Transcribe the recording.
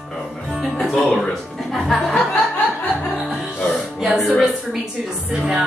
Oh no, it's all a risk. All right. Yeah, it's a risk for me too to sit down.